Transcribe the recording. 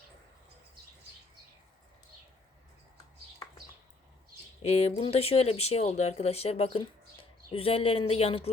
Bunda şöyle bir şey oldu arkadaşlar. Bakın üzerlerinde yanıklı.